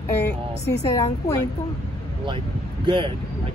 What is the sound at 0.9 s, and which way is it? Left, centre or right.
Speech, centre.